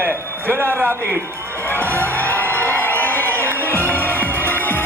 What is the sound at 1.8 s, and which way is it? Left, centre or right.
Music, right.